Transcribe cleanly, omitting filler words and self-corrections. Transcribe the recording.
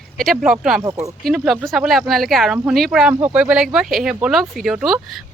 এতিয়া ভ্লগটো আৰম্ভ কৰোঁ, কিন্তু ভ্লগটো চাবলৈ আপোনালোকে আৰম্ভণিৰ পৰা আৰম্ভ কৰিব লাগিব। সেয়েহে ব'লক ভিডিঅ'টো।